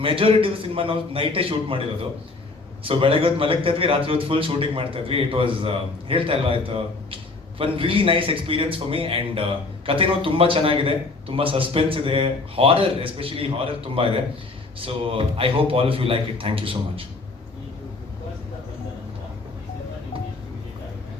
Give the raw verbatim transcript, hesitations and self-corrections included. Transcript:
Majority cinema ನಾವು ನೈಟೇ shoot ಮಾಡಿರೋದು. So ಬೆಳಗ್ಗೆ ಹೊತ್ತು ಮಲಗ್ತಾ ಇದ್ವಿ, ರಾತ್ರಿ ಹೊತ್ತು ಫುಲ್ ಶೂಟಿಂಗ್ ಮಾಡ್ತಾ ಇದ್ವಿ. It was, ಹೇಳ್ತಾ ಇಲ್ವಾ, ಆಯ್ತು, one really nice experience for me. And ಕಥೆನೂ ತುಂಬ ಚೆನ್ನಾಗಿದೆ, ತುಂಬ ಸಸ್ಪೆನ್ಸ್ ಇದೆ, horror, especially horror ತುಂಬ ಇದೆ. So I hope all of you like it. Thank you so much. ಈ ಬಿಗ್ ಬಾಸ್ ಇಂದ ಬಂದ ನಂತರ ಈ ಸಿನಿಮಾ ನಿಮ್ಗೆ ಎಷ್ಟು ವಿಸಿಟ್ ಆಗುತ್ತೆ?